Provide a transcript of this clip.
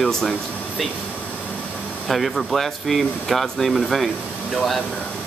Steals things? Thief. Have you ever blasphemed God's name in vain? No, I have not.